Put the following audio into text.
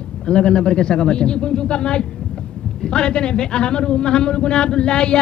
Allah ga na barke saga baten. Iji kuncu kamay. Faratene fe Ahmadu Muhammadu bun Abdullahi.